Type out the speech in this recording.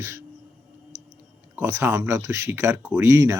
কথা আমরা তো স্বীকার করিই না।